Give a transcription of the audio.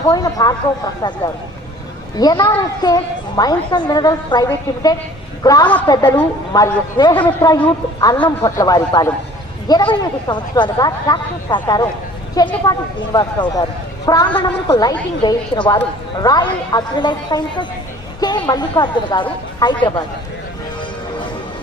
బోయిన భార్గవ్ ప్రసాద్ గారు, NRSK mines and minerals private limited గ్రామ పెద్దలు మరియు స్నేహమిత్ర యూత్ అన్నం భొట్లవారిపాలెం 25 సంవత్సరాలుగా ట్రాక్టర్ సహకారం చెన్నుపాటి శ్రీనివాసరావు గారు. ప్రాంగణమునకు లైటింగ్ వేయించిన వారు royal Agrilife sciences K Mallikarjuna గారు, హైదరాబాద్.